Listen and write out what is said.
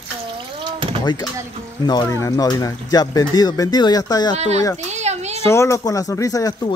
Todo. Oiga. No, Dina, no, Dina. Ya, vendido, vendido, ya está, ya estuvo, ya. Solo con la sonrisa ya estuvo.